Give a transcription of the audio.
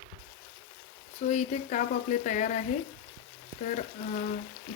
So इथे काप आपले तयार आहे. तर.